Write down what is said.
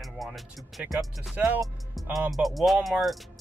And wanted to pick up to sell, but Walmart